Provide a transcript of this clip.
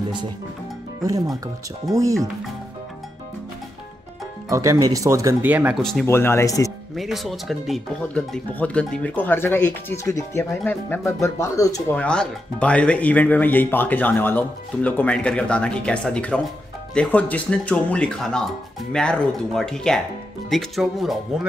से। अरे माँ का बच्चा वही। ओके मेरी सोच गंदी है, मैं कुछ नहीं बोलने वाला इस चीज। मेरी सोच गंदी, बहुत गंदी, बहुत गंदी। मेरे को हर जगह एक ही चीज क्यों दिखती है भाई? मैं बर्बाद हो चुका हूँ यार। By the way event पे मैं यही पा के जाने वाला हूँ, तुम लोग कमेंट करके बताना कि कैसा दिख रहा हूँ। देखो जिसने चोमू लिखा ना, मैं रो दूंगा, ठीक है। दिख चोमू रहा हूँ वो मैं।